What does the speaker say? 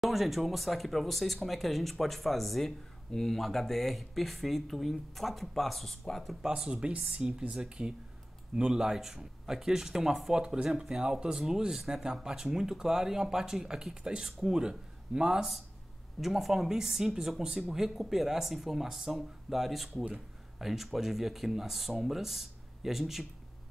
Então, gente, eu vou mostrar aqui para vocês como é que a gente pode fazer um HDR perfeito em quatro passos bem simples aqui no Lightroom. Aqui a gente tem uma foto, por exemplo, tem altas luzes, né? Tem uma parte muito clara e uma parte aqui que está escura, mas de uma forma bem simples eu consigo recuperar essa informação da área escura. A gente pode vir aqui nas sombras e a gente